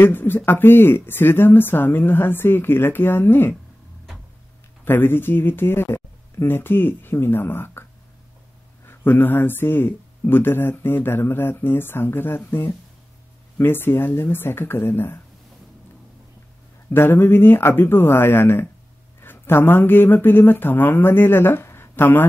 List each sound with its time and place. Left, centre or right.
0.0 s speech: left
4.8 s speech: left
8.8 s speech: left
16.9 s speech: left